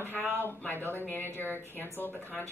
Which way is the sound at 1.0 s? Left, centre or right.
Left.